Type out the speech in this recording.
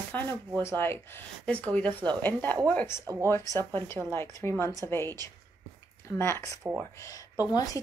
Kind of was like, let's go with the flow, and that works up until like 3 months of age, max 4. But once he